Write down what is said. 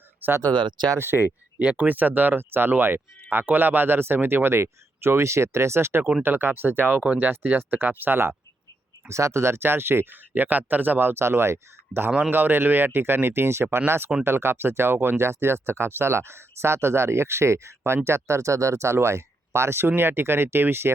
7421चा दर चालू आहे. अकोला बाजार समितीमध्ये 2463 क्विंटल कापसाची आवक होऊन जास्तीत जास्त कापसाला 7471चा भाव चालू आहे. धामणगाव रेल्वे या ठिकाणी 350 क्विंटल कापसाची आवक होऊन जास्तीत जास्त कापसाला 7175चा दर चालू आहे. पारशिवनी या ठिकाणी 2300.